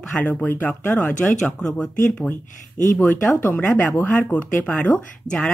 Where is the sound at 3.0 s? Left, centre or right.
Left.